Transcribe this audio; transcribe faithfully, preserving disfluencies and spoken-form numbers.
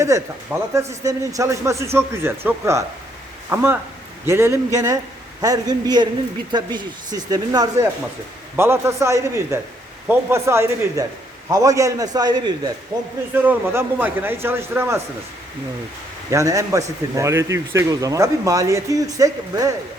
De balata sisteminin çalışması çok güzel, çok rahat. Ama gelelim gene her gün bir yerinin bir, bir sisteminin arıza yapması. Balatası ayrı bir dert, pompası ayrı bir dert, hava gelmesi ayrı bir dert. Kompresör olmadan bu makineyi çalıştıramazsınız. Evet. Yani en basitinden. Maliyeti yüksek o zaman. Tabii maliyeti yüksek ve